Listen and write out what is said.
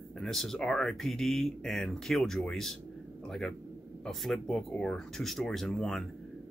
And this is R.I.P.D. and Killjoys, like a flip book or two stories in one.